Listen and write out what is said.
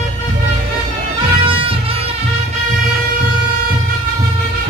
(no speech)